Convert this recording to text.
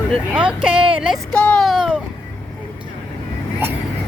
โอเค Let's go.